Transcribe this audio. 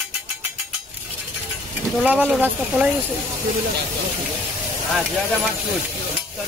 দোলাবালু রাস্তা খোলাই গেছে। হ্যাঁ।